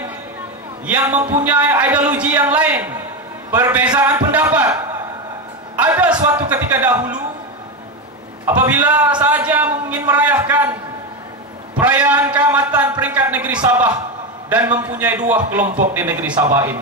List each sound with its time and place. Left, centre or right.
0.8 s a man's voice: centre
8.5 s a man's voice: centre
14.7 s a man's voice: centre
15.6 s speech: right
15.9 s a man's voice: centre